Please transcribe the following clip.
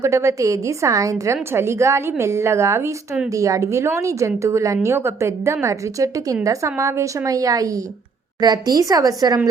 1వ తేదీ సాయంత్రం చలిగాలి మెల్లగా వీస్తుంది. అడవిలోని జంతువులన్నీ ఒక పెద్ద మర్రి చెట్టు కింద సమావేశమయ్యాయి. ప్రతి సంవత్సరం.